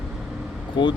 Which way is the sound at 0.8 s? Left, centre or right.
Left.